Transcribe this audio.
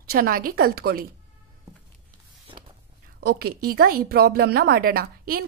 ಚೆನ್ನಾಗಿ ಕಲ್ತ್ಕೊಳ್ಳಿ. ಓಕೆ, ಈಗ ಈ ಪ್ರಾಬ್ಲಮ್ನ ಮಾಡೋಣ. ಏನ್